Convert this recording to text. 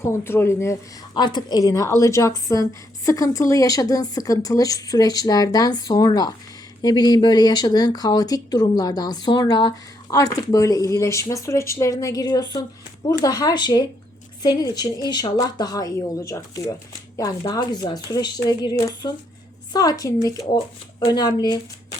Kontrolünü artık eline alacaksın. Sıkıntılı yaşadığın sıkıntılı süreçlerden sonra, ne bileyim böyle yaşadığın kaotik durumlardan sonra artık böyle iyileşme süreçlerine giriyorsun. Burada her şey senin için inşallah daha iyi olacak diyor. Yani daha güzel süreçlere giriyorsun. Sakinlik o önemli.